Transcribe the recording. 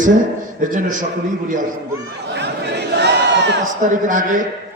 এর জন্য সকলেই বলি আলহামদুলিল্লাহ। গত 5 তারিখের আগে।